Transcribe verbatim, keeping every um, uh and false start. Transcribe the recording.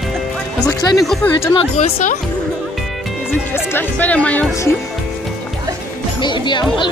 Unsere kleine Gruppe wird immer größer. Wir sind jetzt gleich bei der Mayerschen. Wir haben alle